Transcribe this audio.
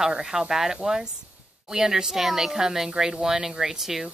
or how bad it was. We understand they come in grade 1 and grade 2.